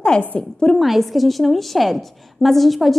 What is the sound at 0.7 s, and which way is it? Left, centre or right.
A woman's voice, centre.